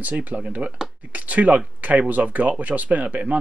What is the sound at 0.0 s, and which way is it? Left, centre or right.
Speech, right.